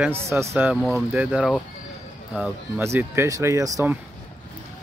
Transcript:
Friends، استه مو آمده درو مزید پیش رهی استم.